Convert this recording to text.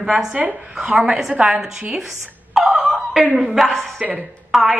Invested. Karma is a guy on the Chiefs. Oh, invested. I